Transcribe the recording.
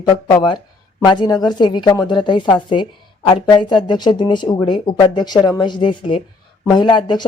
दीपक पवार, माजी नगरसेविका मधुराताई सासे, RPIचे अध्यक्ष दिनेश उघडे, उपाध्यक्ष रमेश देसले, महिला अध्यक्ष.